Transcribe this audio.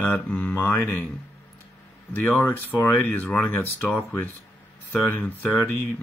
At mining. The RX 480 is running at stock with 1330